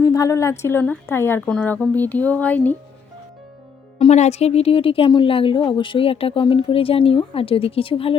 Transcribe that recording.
ভালো লাগছিল না, তাই আর কোনো রকম ভিডিও হয়নি। আমার আজকের ভিডিওটি কেমন লাগলো অবশ্যই একটা কমেন্ট করে জানিও, আর যদি কিছু ভালো